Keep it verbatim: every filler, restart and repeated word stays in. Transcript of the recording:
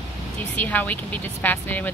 Do you see how we can be just fascinated with